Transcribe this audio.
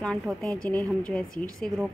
Plant होते हैं जिन्हें हम जो है सीड से ग्रो।